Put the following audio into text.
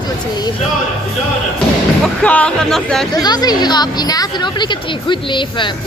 Met zijn leven. Och, Karen, dat zeg je Dat was een grapje. Nathan, hopelijk heb je een goed leven.